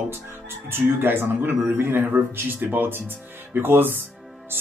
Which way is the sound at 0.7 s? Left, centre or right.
Right.